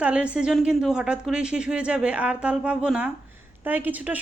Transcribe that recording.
তালের সিজন কিন্তু হঠাৎ করেই শেষ হয়ে যাবে, আর তাল পাবো না। তাই কিছুটা।